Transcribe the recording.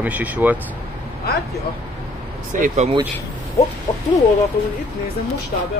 Is volt. Hát ja. Szép amúgy. Ott a túloldalon, hogy itt nézem, most áll be.